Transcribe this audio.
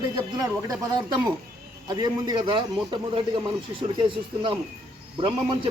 చెప్తున్నాడు, ఒకటే పదార్థము. అది ఏముంది కదా, మొట్టమొదటిగా మనం శిష్యులు కేసిస్తున్నాము. బ్రహ్మమని.